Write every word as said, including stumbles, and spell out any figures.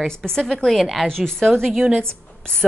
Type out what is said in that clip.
Specifically, and as you sew the units, sew